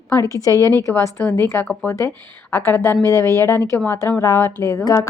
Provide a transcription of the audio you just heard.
వాడికి చెయ్యనీకి వస్తుంది, కాకపోతే అక్కడ దాని మీద వేయడానికి మాత్రం రావట్లేదు.